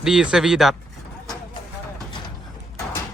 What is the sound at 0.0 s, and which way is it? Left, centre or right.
Speech, centre.